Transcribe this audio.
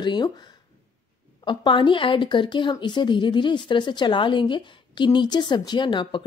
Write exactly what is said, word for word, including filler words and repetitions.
रही हूँ। और पानी ऐड करके हम इसे धीरे धीरे इस तरह से चला लेंगे कि नीचे सब्जियां ना पकड़े।